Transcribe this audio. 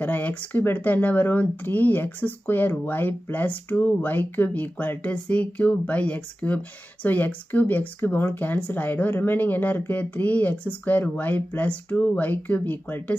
X cube எடுத்தால் என்ன வரும்? 3x square y plus 2y cube equal to c cube by x cube. So x cube x cube உங்களுக்கு cancel ஆகிடும். Remaining என்ன இருக்குது? 3x square y plus 2y cube equal to.